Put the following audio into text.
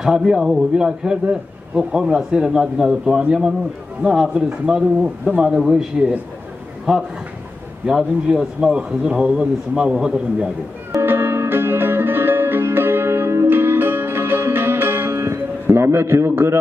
Kamîya ho vîra kerde, o qom ra serê na dîna de toa nêmano, na aqilê sima de wo, bimane weşîye. Haq yardımcıya sima wo, Xizir holvozê sima wo, ho de rindîya de. Namê to yo giran.